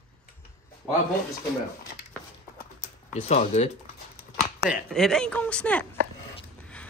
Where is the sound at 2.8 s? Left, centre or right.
Left.